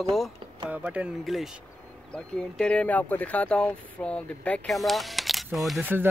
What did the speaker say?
But in English. बाकी interior में आपको दिखाता हूँ from the back camera. So this is the